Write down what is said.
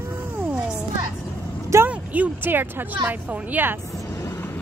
Oh. Don't you dare touch my phone. Yes.